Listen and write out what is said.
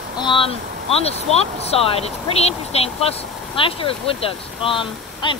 On the swamp side, it's pretty interesting. Plus, last year was wood ducks. I am